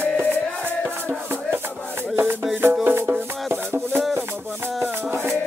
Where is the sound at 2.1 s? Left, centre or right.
Right.